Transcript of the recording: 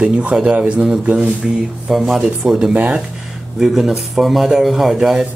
The new hard drive is not going to be formatted for the Mac. We're going to format our hard drive.